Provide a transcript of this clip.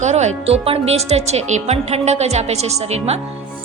હોય તો પણ બેસ્ટ જ છે, એ પણ ઠંડક જ આપે છે શરીરમાં.